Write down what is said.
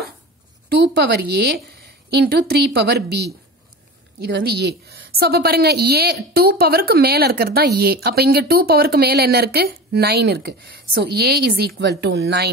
2 power a into 3 power b. இது வந்து ஏ. So அப்போ பாருங்க, ஏ 2 பவருக்கு மேல இருக்கிறது தான் ஏ. அப்போ இங்க 2 பவருக்கு மேல என்ன இருக்கு? 9 இருக்கு. So a is equal to 9.